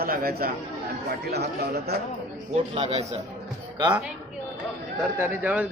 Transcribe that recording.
लागायचा आणि पाठीला हात लावला तर पोट लागायचं का? तर त्याने ज्यावेळेस.